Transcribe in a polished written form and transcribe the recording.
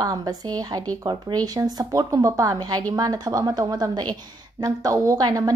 ꯄꯥꯝꯕꯁꯦ ꯍꯥꯏꯗꯤ ꯀꯣꯑꯣꯄꯔꯦꯁꯟ, ꯁꯞꯄꯣꯔꯠꯀꯨꯝꯕ ꯄꯥꯝꯃꯦ꯫ ꯍꯥꯏꯗꯤ ꯃꯥꯅ ꯊꯕꯛ ꯑꯃ ꯇꯧꯕ ꯃꯇꯝꯗ "ꯑꯦ, ꯅꯪ ꯇꯧꯋꯣ" ꯀꯥꯏꯅ꯫